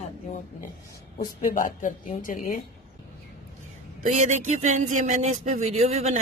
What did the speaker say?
आती हूँ अपने उस पर बात करती हूँ। चलिए, तो ये देखिए फ्रेंड्स, ये मैंने इस पे वीडियो भी बनाया।